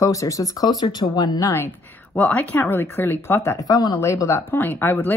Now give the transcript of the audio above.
Closer, so it's closer to 1/9. Well, I can't really clearly plot that. If I want to label that point, I would label.